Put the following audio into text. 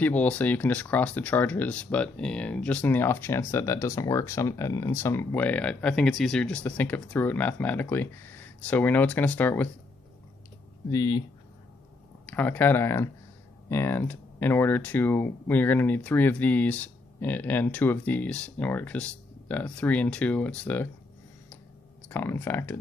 People will say you can just cross the charges, but just in the off chance that that doesn't work in some way, I think it's easier just to think of through it mathematically. So we know it's going to start with the cation, and in order to, we're going to need 3 of these and 2 of these in order, because 3 and 2, it's the common factor.